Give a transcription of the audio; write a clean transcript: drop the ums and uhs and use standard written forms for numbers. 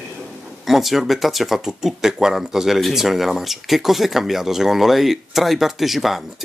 Monsignor Bettazzi ha fatto tutte e 46 le edizioni della marcia. Che cos'è cambiato secondo lei tra i partecipanti?